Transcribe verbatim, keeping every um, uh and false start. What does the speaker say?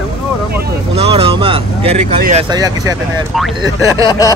Una hora, una hora nomás. Qué rica vida, esa vida quisiera tener.